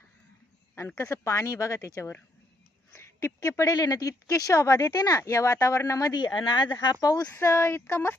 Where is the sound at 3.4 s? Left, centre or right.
Left.